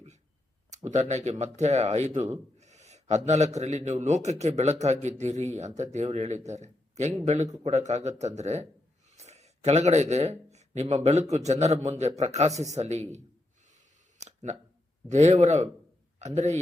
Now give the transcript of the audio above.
ಉದಾಹರಣೆಗೆ ಮತ್ತಾಯ 5:14ರಲ್ಲಿ ನೀವು ಲೋಕಕ್ಕೆ ಬೆಳಕಾಗಿದ್ದೀರಿ ಅಂತ ದೇವರು ಹೇಳಿದ್ದಾರೆ. ಹೆಂಗ್ ಬೆಳಕು ಕೊಡೋಕ್ಕಾಗತ್ತಂದ್ರೆ, ಕೆಳಗಡೆ ಇದೆ, ನಿಮ್ಮ ಬೆಳಕು ಜನರ ಮುಂದೆ ಪ್ರಕಾಶಿಸಲಿ. ದೇವರ ಅಂದರೆ.